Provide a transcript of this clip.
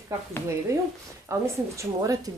Kako izgledaju, ali mislim da ću morati.